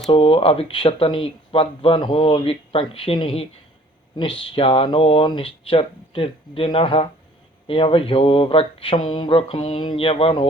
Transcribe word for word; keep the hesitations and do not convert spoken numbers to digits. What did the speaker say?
So అవిక్షత నిక్వద్వనో విపక్షిణి నిశ్యానో నిశ్చర్దినః యవయో వృక్షం వృఖం యవనో.